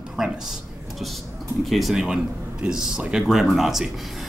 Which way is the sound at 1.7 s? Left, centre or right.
Centre.